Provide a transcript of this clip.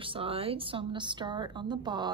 Side, so I'm going to start on the bottom.